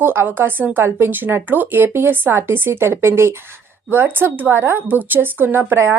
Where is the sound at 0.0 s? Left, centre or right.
Right.